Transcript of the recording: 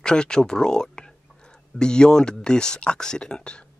Stretch of road beyond this accident.